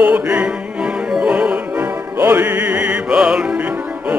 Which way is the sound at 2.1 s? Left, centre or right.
Right.